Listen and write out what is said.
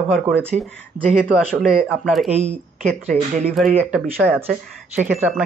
ব্যবহার করেছি। যেহেতু আসলে আপনার এই ক্ষেত্রে ডেলিভারির একটা বিষয় আছে, সেক্ষেত্রে আপনাকে।